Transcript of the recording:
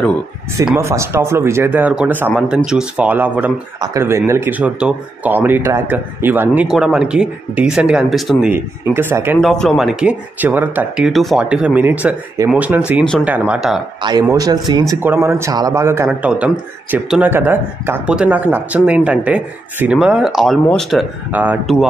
Cinema first హాఫ్లో విజయ్ దేవరకొండ సమంతని చూసి follow అవ్వడం, అక్కడ వెన్నెల కిషోర్తో కామెడీ ట్రాక్, ఇవన్నీ కూడా మనకి డీసెంట్గా అనిపిస్తుంది. ఇంకా సెకండ్ హాఫ్లో మనకి చివరి 30 to 45 minutes emotional scenes ఉంటాయి అన్నమాట. ఆ ఎమోషనల్ సీన్స్ కూడా మనం చాలా బాగా కనెక్ట్ అవుతాం, చెప్తున్నా కదా. కాకపోతే నాకు నచ్చింది ఏంటంటే cinema almost 2